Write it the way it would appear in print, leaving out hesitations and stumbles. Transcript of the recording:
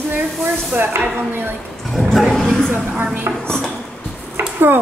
The Air Force, but I've only like read things about the Army. So. Bro.